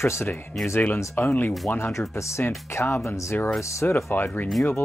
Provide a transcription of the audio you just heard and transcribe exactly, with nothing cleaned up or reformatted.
Electricity, New Zealand's only one hundred percent carbon zero certified renewable.